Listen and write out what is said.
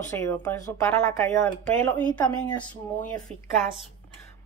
Para eso, para la caída del pelo, y también es muy eficaz.